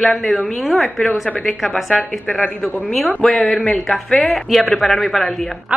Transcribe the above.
Plan de domingo, espero que os apetezca pasar este ratito conmigo. Voy a beberme el café y a prepararme para el día.